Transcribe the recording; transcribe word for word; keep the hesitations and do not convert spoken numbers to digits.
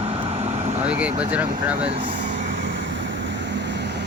આવી ગઈ બજરંગ ટ્રાવેલ્સ.